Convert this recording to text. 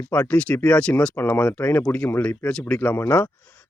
இப்போ at least இப்போயாச்சும் invest பண்ணலாமா? அந்த ட்ரெயினை பிடிக்க முடியல, இப்போயாச்சும் பிடிக்கலாமான்னா.